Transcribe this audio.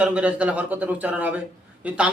বের হয়েছে, তাহলে হরকতের উচ্চারণ হবে। যদি।